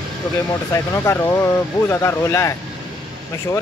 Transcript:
क्योंकि मोटरसाइकिलों का बहुत ज़्यादा रोला है, मशहूर।